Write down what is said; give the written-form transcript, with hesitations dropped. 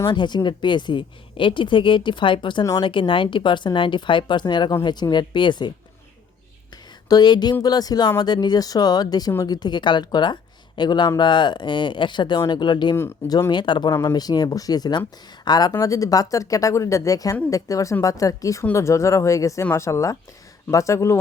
Hatching rate পেয়েছি। 80 থেকে 85%, অনেকে 90%, 95% এরকম হ্যাচিং রেট পেয়েছে। তো এই ডিমগুলো ছিল আমাদের নিজস্ব দেশি মুরগির থেকে কালেক্ট করা। এগুলো আমরা একসাথে অনেকগুলো ডিম জমিয়ে তারপর আমরা মেশিনে বসিয়েছিলাম। আর আপনারা যদি বাচ্চার ক্যাটাগরিটা দেখেন, দেখতে পাচ্ছেন বাচ্চার কি সুন্দর ঝরঝরা হয়ে গেছে মাশাল্লাহ। বাচ্চাগুলো।